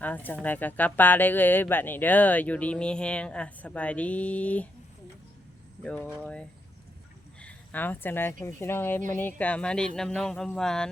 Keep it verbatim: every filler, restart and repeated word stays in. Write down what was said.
อ่ะจังไดก็กลับป่าได้เอ้ยบัดนี้เด้ออยู่ดีมีแฮงอ่ะสบายดี โดย เอาจังไดคุณพี่น้องเอ้ยมื้อนี้ก็มาดิดน้ำน้องน้ำหวาน